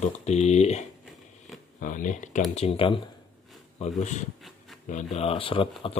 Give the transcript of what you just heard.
Untuk di, nah ini dikancingkan, bagus, nggak ada seret atau.